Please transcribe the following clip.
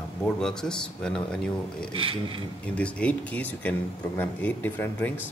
Board works is when you in these 8 keys you can program 8 different rings.